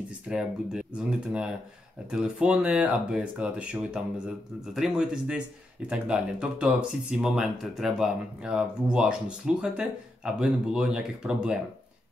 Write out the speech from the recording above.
Треба буде дзвонити на телефони, аби сказати, що ви там затримуєтесь десь і так далі. Тобто всі ці моменти треба уважно слухати, аби не було ніяких проблем.